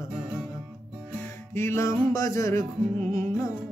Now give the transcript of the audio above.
इलाम बजार घुम्न।